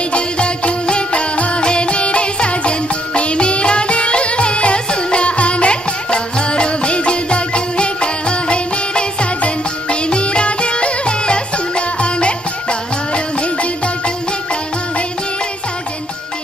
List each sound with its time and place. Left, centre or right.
0.1 s music: left